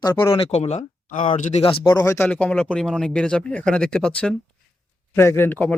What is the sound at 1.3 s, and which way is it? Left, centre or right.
Speech, left.